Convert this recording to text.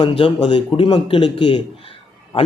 பஞ்சம் அது குடிமக்களுக்கு.